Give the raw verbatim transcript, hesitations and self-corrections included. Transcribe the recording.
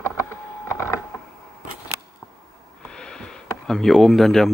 Haben hier oben dann der